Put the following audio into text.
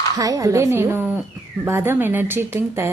Hi, today నేను బాదం energy drink తయారు.